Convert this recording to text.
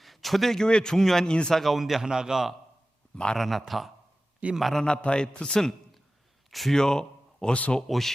초대교회 중요한 인사 가운데 하나가 마라나타. 이 마라나타의 뜻은 주여 어서.